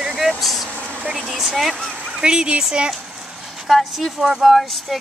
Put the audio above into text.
Grips, pretty decent. Pretty decent. Got C4 bars, stick.